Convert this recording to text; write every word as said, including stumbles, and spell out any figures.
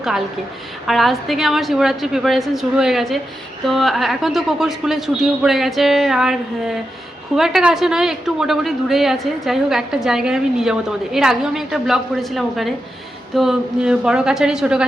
কালকে। আর আজ থেকে আমার শিবরাত্রির প্রিপারেশন শুরু হয়ে গেছে। তো এখন তো কোকোর স্কুলে ছুটিও পড়ে গেছে, আর খুব একটা কাছে নয়, একটু মোটামুটি দূরেই আছে। যাই হোক, একটা জায়গায় আমি নিয়ে যাবো তোমাদের। এর আগেও আমি একটা ব্লগ করেছিলাম ওখানে, তো বড় কাছারি ছোটো।